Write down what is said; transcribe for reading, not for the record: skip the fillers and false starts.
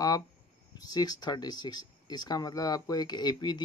Of 636, इसका मतलब आपको एक AP.